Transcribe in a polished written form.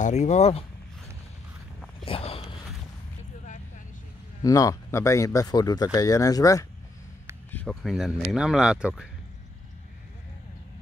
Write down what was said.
Árival. Na, befordultak egyenesbe. Sok mindent még nem látok.